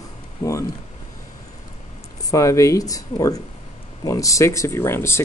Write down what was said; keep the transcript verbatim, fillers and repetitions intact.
One five eight, or one six if you round to six.